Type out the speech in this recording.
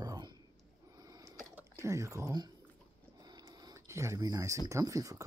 There you go. You gotta be nice and comfy for.